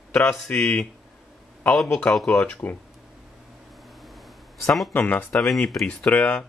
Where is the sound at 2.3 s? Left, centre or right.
Centre.